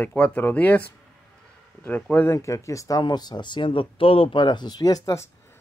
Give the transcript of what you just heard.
410. Recuerden que aquí estamos haciendo todo para sus fiestas.